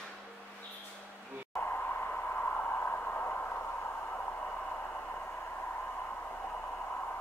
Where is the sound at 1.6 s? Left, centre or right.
Left.